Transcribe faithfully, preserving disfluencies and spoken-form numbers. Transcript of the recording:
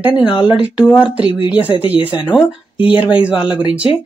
నేను already two or three videos అయితే చేశాను ఇయర్ వైజ్ వాళ్ళ గురించి.